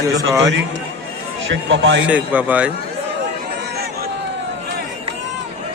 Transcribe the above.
জন্য তৈরি শেখ বাবাই। শেখ বাবাই।